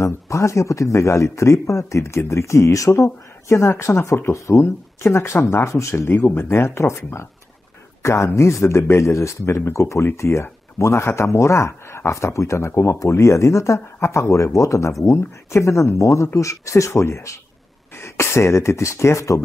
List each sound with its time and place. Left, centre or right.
0.0 s speech: left